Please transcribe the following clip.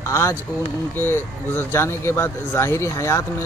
आज उनके गुजर जाने के बाद ज़ाहिरी हयात में।